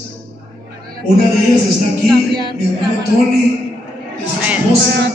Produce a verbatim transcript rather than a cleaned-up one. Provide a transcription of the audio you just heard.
Una de ellas está aquí, mi hermano Tony y su esposa.